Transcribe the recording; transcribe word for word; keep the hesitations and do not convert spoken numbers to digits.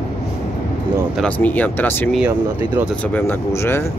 No, teraz, mijam, teraz się mijam na tej drodze, co byłem na górze.